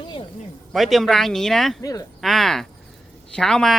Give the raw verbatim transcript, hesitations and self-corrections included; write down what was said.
ไว้เตรียมรางอย่างนี้นะ นี่แหละ อ่า เช้ามา